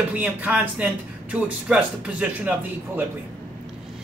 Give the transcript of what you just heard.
Equilibrium constant to express the position of the equilibrium.